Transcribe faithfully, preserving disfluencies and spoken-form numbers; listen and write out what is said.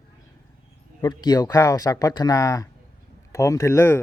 รถเกี่ยวข้าวศักดิ์พัฒนา พร้อมเทรลเลอร์